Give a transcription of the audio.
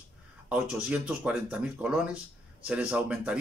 a 840.000 colones, se les aumentaría.